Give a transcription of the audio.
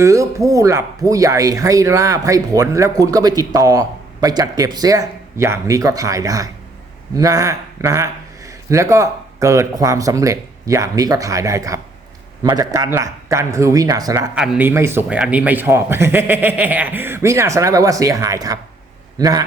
รือผู้หลักผู้ใหญ่ให้ลาภให้ผล แล้วคุณก็ไปติดต่อไปจัดเก็บเสียอย่างนี้ก็ถ่ายได้ นะฮะนะฮะ แล้วก็เกิดความสำเร็จอย่างนี้ก็ถ่ายได้ครับ มาจากกันล่ะกันคือวินาศนะอันนี้ไม่สวยอันนี้ไม่ชอบ วินาศนะแปลว่าเสียหายครับ นะฮะ